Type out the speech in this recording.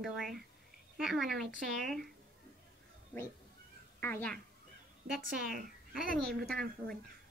Door. Na mo nang may chair. Wait. Oh, yeah. That chair. Ano lang niya ibutang ang food.